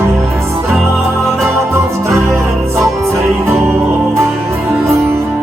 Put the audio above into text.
Estrada to w teren z obcej mowy.